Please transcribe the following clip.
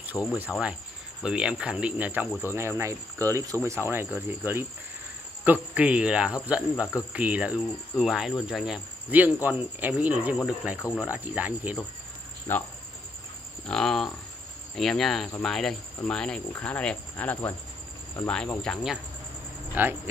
Số 16 này. Bởi vì em khẳng định là trong buổi tối ngày hôm nay clip số 16 này clip cực kỳ là hấp dẫn và cực kỳ là ưu ái luôn cho anh em. Riêng con em nghĩ là riêng con đực này không nó đã trị giá như thế rồi. Đó. Đó. Anh em nhá, con mái đây, con mái này cũng khá là đẹp, khá là thuần. Con mái vòng trắng nhá. Đấy.